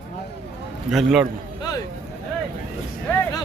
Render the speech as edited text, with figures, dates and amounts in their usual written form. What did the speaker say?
గనిలోడు.